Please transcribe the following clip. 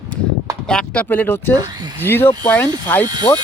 একটা প্লেট হচ্ছে 0.54।